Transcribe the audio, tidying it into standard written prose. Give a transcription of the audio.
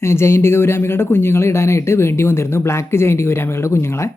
Giant ഗൗരാമികളുടെ കുഞ്ഞുങ്ങളെ ഇടാനായിട്ട് വേണ്ടി വന്നിരുന്നു, ബ്ലാക്ക് ജയൻറ്റ് ഗൗരാമികളുടെ കുഞ്ഞുങ്ങളെ.